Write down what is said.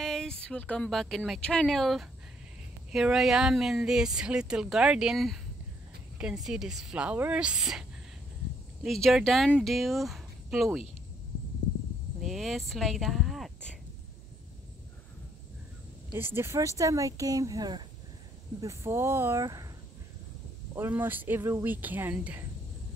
Guys, welcome back in my channel. Here I am in this little garden. You can see these flowers. Le Jardin de Pluie. Yes, like that. It's the first time I came here. Before, almost every weekend.